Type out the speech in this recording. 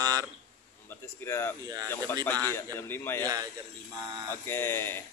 Berarti sekira jam 4 pagi ya, jam 5 ya. Iya, jam 5. Oke.